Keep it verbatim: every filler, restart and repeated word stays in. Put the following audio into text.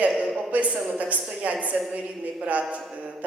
Описано так стоять, це двоюрідний брат.